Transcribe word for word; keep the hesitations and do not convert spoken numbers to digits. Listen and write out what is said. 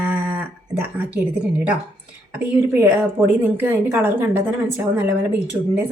ഇതാ ആക്കിയെടുത്തിട്ടുണ്ട് കേട്ടോ. അപ്പോൾ ഈ ഒരു പൊടി നിങ്ങൾക്ക് അതിന്റെ കളർ കണ്ടാൽ തന്നെ മനസ്സിലാവും, നല്ലപോലെ ബീട്രൂട്ടിന്റെ.